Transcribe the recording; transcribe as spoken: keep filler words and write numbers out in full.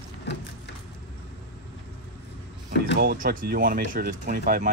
On these Volvo trucks, you do wanna make sure there's twenty-five